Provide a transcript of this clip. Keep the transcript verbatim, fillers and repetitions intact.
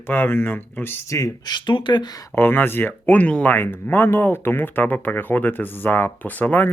Правильно, ось ці штуки, але в нас є онлайн мануал, тому треба переходити за посиланням.